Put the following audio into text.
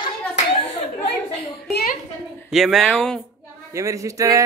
ये मैं हूँ, ये मेरी सिस्टर है।